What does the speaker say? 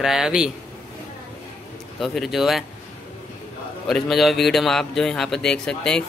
रहा है अभी। तो फिर जो है और इसमें जो है वीडियो में आप जो यहाँ पर देख सकते हैं।